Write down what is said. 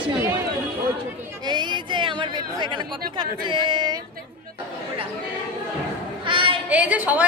এই যে আমার বেটু এখানে কফি খাচ্ছে। এই যে সবাই।